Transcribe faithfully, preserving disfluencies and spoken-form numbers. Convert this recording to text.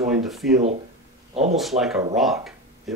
Going to feel almost like a rock. It